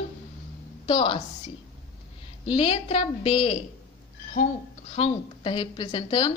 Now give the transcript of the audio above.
Tosse. Letra B, honk, honk, está representando.